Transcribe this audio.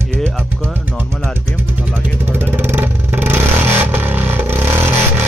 ये आपका normal RPM। अब आगे थ्रॉटल।